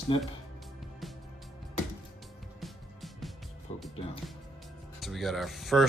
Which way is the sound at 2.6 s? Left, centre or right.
Centre.